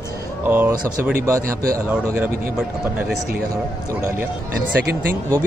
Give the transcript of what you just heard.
और सबसे बड़ी बात यहाँ पे अलाउड वगैरह भी नहीं है, बट अपन ने रिस्क लिया थोड़ा तो उड़ा लिया। And second thing, वो भी।